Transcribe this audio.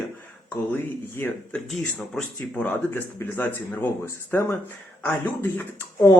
Коли є дійсно прості поради для стабілізації нервової системи, а люди їх: "О,